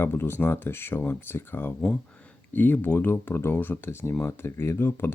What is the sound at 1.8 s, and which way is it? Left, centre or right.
Speech, centre.